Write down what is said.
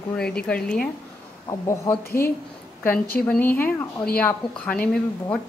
Ready कर लिए और बहुत ही क्रंची बनी है और ये आपको खाने में भी बहुत।